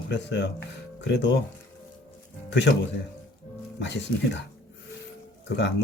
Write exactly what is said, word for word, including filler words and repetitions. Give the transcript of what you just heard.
그랬어요. 그래도 드셔보세요. 맛있습니다. 그거 안